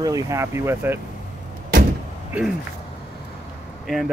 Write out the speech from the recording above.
Really happy with it. And